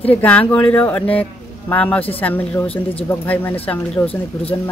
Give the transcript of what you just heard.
ଏଥିରେ ଗାଁ ଗହଳିର ଅନେକ ମା ମାଉସୀ ସାମିଲ ରହୁଛନ୍ତି, ଯୁବକ ଭାଇମାନେ ସାମିଲ ରହୁଛନ୍ତି, ଗୁରୁଜନ।